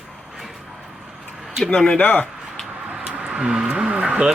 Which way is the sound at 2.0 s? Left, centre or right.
Left.